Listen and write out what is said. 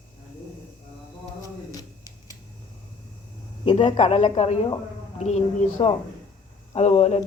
ഇത് കടലക്കറിയോ green piezo അതുപോലെ.